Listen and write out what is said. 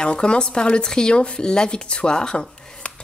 On commence par le triomphe, la victoire.